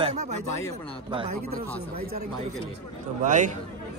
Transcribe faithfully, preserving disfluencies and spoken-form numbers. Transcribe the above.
भाई अपना भाई की तरफ से, भाईचारे भाई के लिए। तो भाई।